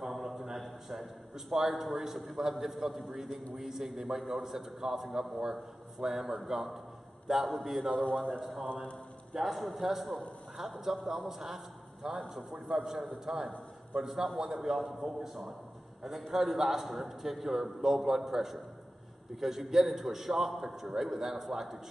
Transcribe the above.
Common up to 90%. Respiratory, so people having difficulty breathing, wheezing, they might notice that they're coughing up more phlegm or gunk. That would be another one that's common. Gastrointestinal happens up to almost half the time, so 45% of the time, but it's not one that we often focus on. And then cardiovascular, in particular, low blood pressure, because you get into a shock picture, right, with anaphylactic